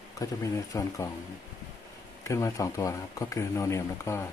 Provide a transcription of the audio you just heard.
ก็จะมีในส่วนของ ขึ้นมา 2 ตัวนะครับ ก็คือ no name แล้วก็